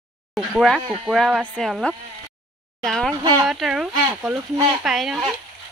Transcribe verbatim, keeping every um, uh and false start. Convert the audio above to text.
কুকুৰা কুকুৰাও আছে অলপ। গাঁৱৰ ঘৰত আৰু সকলোখিনিয়ে পায় নহয়।